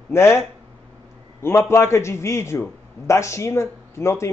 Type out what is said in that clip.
né? Uma placa de vídeo da China, que não tem